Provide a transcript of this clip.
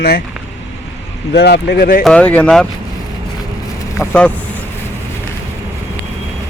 नाही. जर आपल्याकडे घेणार असाच.